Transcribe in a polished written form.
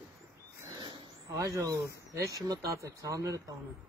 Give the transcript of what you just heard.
Այ ժողովուրդ, հեչ չմտածեք, ցաները տանեմ։